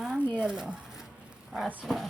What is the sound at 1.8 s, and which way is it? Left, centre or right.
Dog, centre.